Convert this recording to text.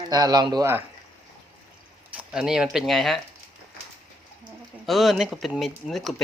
อ่ะลองดูอ่ะ อันนี้มันเป็นไงฮะ เออ นี่ก็เป็น